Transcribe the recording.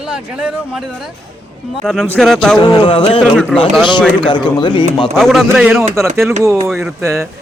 ಎಲ್ಲ ಗೆಳೆಯರು ಮಾಡಿದ್ದಾರೆ. ಸರ್ ನಮಸ್ಕಾರ, ತಾವು ಚಿತ್ರನಟರು, ಧಾರಾವಾಹಿ ನಟರು. ಕಾರ್ಯಕ್ರಮದಲ್ಲಿ ಪಾವಗಡ ಅಂದ್ರೆ ಏನೋ ಒಂಥರ ತೆಲುಗು ಇರುತ್ತೆ.